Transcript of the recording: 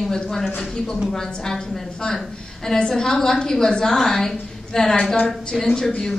With one of the people who runs Acumen Fund. And I said, how lucky was I that I got to interview